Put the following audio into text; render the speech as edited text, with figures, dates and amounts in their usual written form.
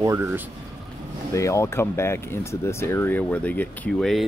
Orders, they all come back into this area where they get QA'd.